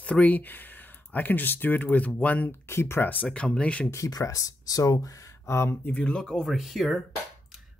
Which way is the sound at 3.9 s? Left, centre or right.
Left.